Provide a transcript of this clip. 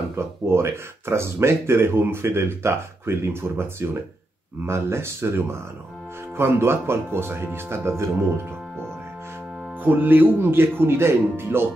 A cuore, trasmettere con fedeltà quell'informazione. Ma l'essere umano, quando ha qualcosa che gli sta davvero molto a cuore, con le unghie e con i denti lotta.